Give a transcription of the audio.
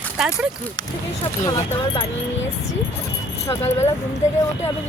তারপরে ঘুর থেকে সব খাবার দাবার বানিয়ে নিয়ে এসেছি। সকালবেলা ঘুম থেকে উঠে আমি।